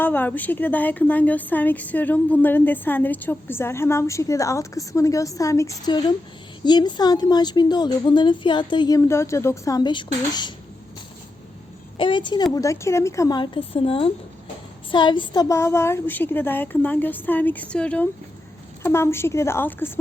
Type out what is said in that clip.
Var. Bu şekilde daha yakından göstermek istiyorum. Bunların desenleri çok güzel. Hemen bu şekilde de alt kısmını göstermek istiyorum. 20 santim hacminde oluyor. Bunların fiyatları 24 lira 95 kuruş. Evet, yine burada Keramika markasının servis tabağı var. Bu şekilde daha yakından göstermek istiyorum. Hemen bu şekilde de alt kısmını